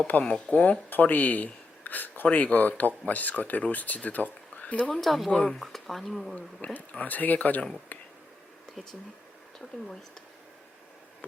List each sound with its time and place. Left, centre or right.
0.2 s speech: left
0.5 s speech: left
0.9 s speech: left
4.9 s speech: centre
5.3 s speech: left
5.5 s speech: centre
6.6 s speech: left